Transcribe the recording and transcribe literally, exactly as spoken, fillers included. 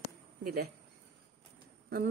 ഇതില്ലേ.